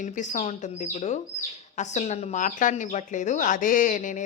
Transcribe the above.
వినిపిస్తూ ఉంటుంది ఇప్పుడు. అసలు నన్ను మాట్లాడనివ్వట్లేదు. అదే నేను.